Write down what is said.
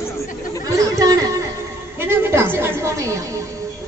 ബുദ്ധിമുട്ടാണ്. ബുദ്ധിമുട്ടാ? കൺഫേം ചെയ്യാം.